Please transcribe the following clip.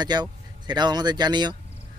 চাও সেটাও আমাদের জানিও।